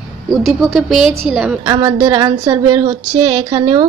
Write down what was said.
উদ্দীপকে পেয়েছিলাম, আমাদের আনসার বের হচ্ছে এখানেও।